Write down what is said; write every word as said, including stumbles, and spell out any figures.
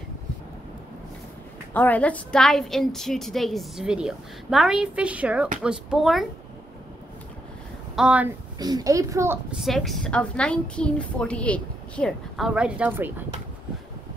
Alright, let's dive into today's video. Marie Fisher was born on April sixth of nineteen forty-eight. Here, I'll write it down for you.